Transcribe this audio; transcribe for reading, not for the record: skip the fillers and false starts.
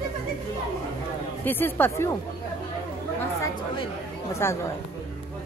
This is perfume. Massage oil. Massage oil.